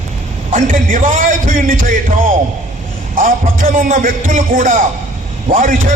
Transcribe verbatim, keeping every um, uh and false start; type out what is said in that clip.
అంటే నిరాయుధుణ్ణి చేయటం. ఆ పక్కనున్న వ్యక్తులు కూడా వారి.